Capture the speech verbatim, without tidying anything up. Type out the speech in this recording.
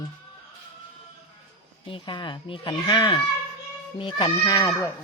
นี่ค่ะ มีขันห้า มีขันห้าด้วย